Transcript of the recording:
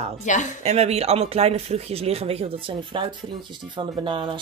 Ja. En we hebben hier allemaal kleine vruchtjes liggen. Weet je wel, dat zijn die fruitvriendjes die van de banana's.